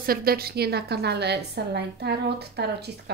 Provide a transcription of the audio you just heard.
Serdecznie na kanale Sunlight Tarot, tarocistka.